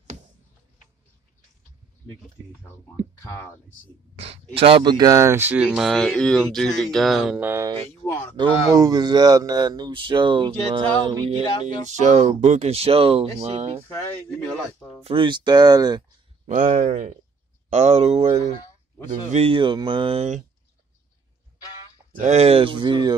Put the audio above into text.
Look at this hoe on the call and shit. Chopper gang shit, man. EMG the game, man. New movies out now, new shows, man. We in these shows, booking shows, man. Give me a light. Freestyling, man. All the way to the Villa, man. Nashville.